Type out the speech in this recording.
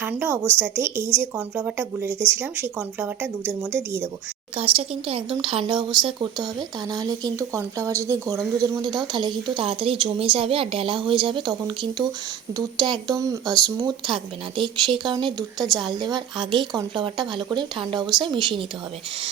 ঠান্ডা অবস্থাতে এই যে কর্নফ্লাওয়ারটা গুলে রেখেছিলাম সেই কর্নফ্লাওয়ারটা দুধের মধ্যে দিয়ে দেবো। কাজটা কিন্তু একদম ঠান্ডা অবস্থায় করতে হবে, তা না হলে কিন্তু কর্নফ্লাওয়ার যদি গরম দুধের মধ্যে দাও তাহলে কিন্তু তাড়াতাড়ি জমে যাবে আর ডেলা হয়ে যাবে, তখন কিন্তু দুধটা একদম স্মুথ থাকবে না। সেই কারণে দুধটা জাল দেওয়ার আগেই কর্নফ্লাওয়ারটা ভালো করে ঠান্ডা অবস্থায় মিশিয়ে নিতে হবে।